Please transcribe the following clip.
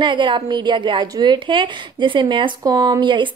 अगर आप media graduate हैं, जैसे मैस कॉम या इस।